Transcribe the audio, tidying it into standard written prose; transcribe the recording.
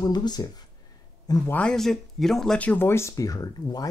Elusive? And why is it you don't let your voice be heard? Why